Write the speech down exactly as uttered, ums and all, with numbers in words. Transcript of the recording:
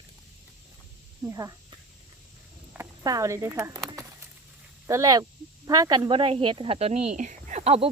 นี่ค่ะ เปล่าเลยเลยค่ะ ตอนแรกพากันบ่ได้เฮ็ดค่ะ ตอนนี้ เอาบ่